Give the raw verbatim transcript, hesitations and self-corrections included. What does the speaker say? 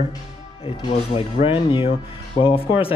It was like brand new. Well, of course,